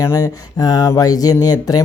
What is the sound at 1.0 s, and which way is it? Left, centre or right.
Speech, left.